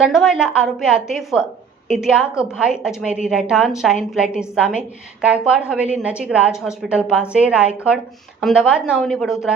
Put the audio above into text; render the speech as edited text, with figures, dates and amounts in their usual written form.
સંડોવાયેલા આરોપી આતિફ ઇત્યાકભાઈ અજમેરી, રહેઠાણ શાહીન ફ્લેટની સામે, ગાયકવાડ હવેલી નજીક, રાજ હોસ્પિટલ પાસે, રાયખડ, અમદાવાદ નાઓની વડોદરા.